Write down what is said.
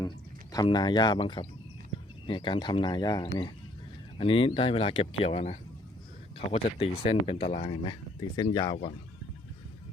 ทำนาหญ้าบ้างครับ เนี่ยการทำนาหญ้านี่ อันนี้ได้เวลาเก็บเกี่ยวแล้วนะ เขาก็จะตีเส้นเป็นตารางเห็นไหมตีเส้นยาวก่อน